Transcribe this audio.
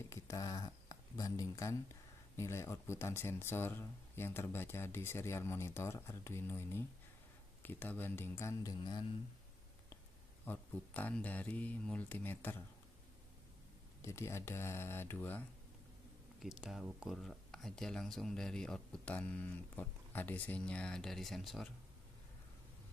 Kita bandingkan nilai outputan sensor yang terbaca di serial monitor Arduino ini, kita bandingkan dengan outputan dari multimeter. Jadi ada dua, kita ukur aja langsung dari outputan port ADC nya dari sensor.